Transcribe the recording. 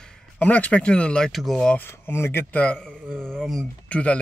I'm not expecting the light to go off. I'm gonna get that. I'm gonna do that.